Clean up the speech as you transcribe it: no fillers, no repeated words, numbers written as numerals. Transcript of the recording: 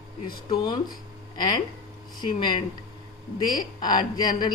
stones and cement. They are generally